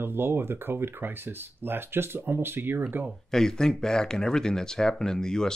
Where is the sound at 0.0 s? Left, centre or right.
Right.